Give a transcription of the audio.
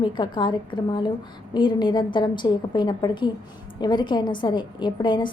కార్యక్రమాలు మీరు నిరంతరం చేయకపోయినప్పటికీ ఎవరికైనా సరే ఎప్పుడైనా.